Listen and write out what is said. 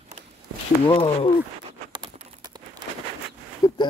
Whoa. Look at